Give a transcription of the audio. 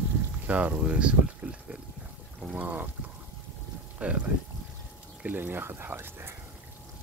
كاروس والفلفل والطماط غيره، كل ياخذ حاجته.